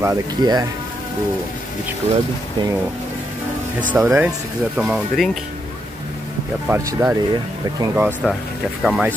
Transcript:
Aqui é do Beach Club, tem o restaurante, se quiser tomar um drink, e a parte da areia, para quem gosta, quer ficar mais